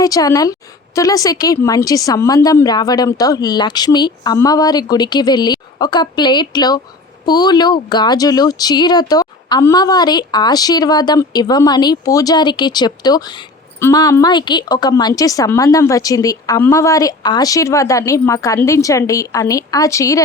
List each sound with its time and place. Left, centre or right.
0.0 s speech: centre